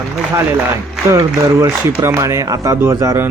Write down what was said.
झालेला आहे. तर दरवर्षीप्रमाणे आता ध्वजारोहण.